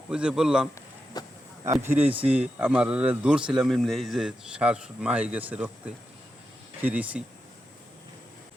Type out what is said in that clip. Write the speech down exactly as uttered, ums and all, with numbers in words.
ওই যে বললাম আমি ফিরেছি, আমার দৌড়ছিলাম এমনি, যে শ্বাস মাহি গেছে রক্তে, ফিরেছি।